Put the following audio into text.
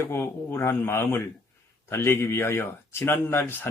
우울한 마음을 달래기 위하여 지난날.